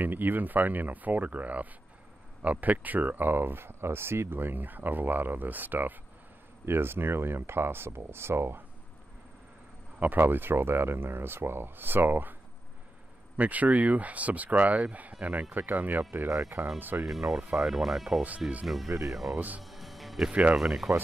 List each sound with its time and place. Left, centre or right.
0.0 s speech: right
9.9 s speech: right
13.4 s speech: right
16.3 s speech: right
17.0 s speech: centre
18.4 s speech: centre
19.0 s speech: centre
19.3 s speech: right
19.6 s music: centre
20.2 s speech: centre
20.5 s speech: centre